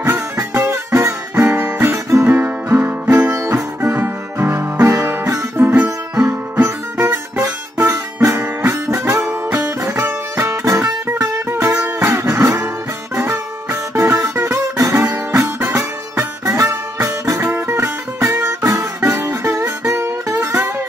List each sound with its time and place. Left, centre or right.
0.6 s music: right
6.5 s music: right
8.2 s music: right
9.3 s music: centre
9.8 s music: right
12.0 s guitar: right
13.1 s music: right
16.4 s music: right